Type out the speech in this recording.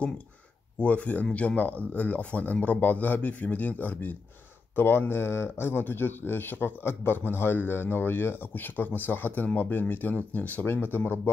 وفي المجمع عفوا المربع الذهبي في مدينة أربيل. طبعا أيضا توجد شقق أكبر من هاي النوعية، أكو شقق مساحتها ما بين 272 متر مربع.